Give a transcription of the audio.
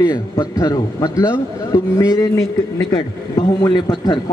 पत्थर हो, मतलब तुम मेरे निकट बहुमूल्य पत्थर।